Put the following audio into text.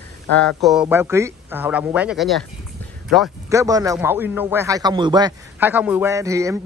Cô bao ký hợp đồng mua bán nha cả nhà. Rồi kế bên là mẫu Innova 2013. 2013 thì em.